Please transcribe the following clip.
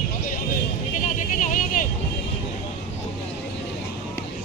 দেখে যা, দেখে যা, হয়ে যাবে।